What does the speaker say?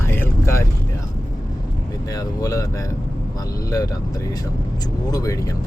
അയൽക്കാരില്ല. പിന്നെ അതുപോലെ തന്നെ നല്ലൊരു അന്തരീക്ഷം, ചൂട് പേടിക്കണ്ട.